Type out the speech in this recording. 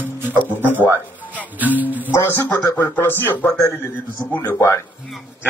A gundu Buwari. Kɔlɔsi ko tɛ koyi, kɔlɔsi ye kɔtɛli le di, dusukun de Buwari.